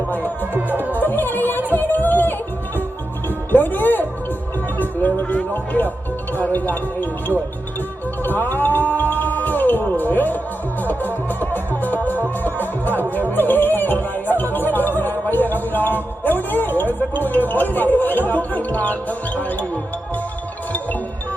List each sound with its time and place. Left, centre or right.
0.2 s speech: right
0.9 s music: left
1.7 s yodeling: left
3.2 s music: left
5.7 s speech: left
8.4 s music: left
18.3 s speech: left